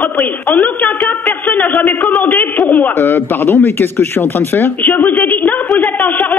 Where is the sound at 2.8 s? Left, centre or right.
Left.